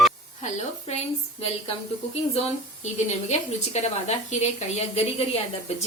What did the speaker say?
Hello friends, welcome to Cooking Zone. ಇದು ನಿಮಗೆ ರುಚಿಕರವಾದ ಹೀರೆಕಾಯಿಯ ಗರಿ ಗರಿಯಾದ ಬಜ್ಜಿ.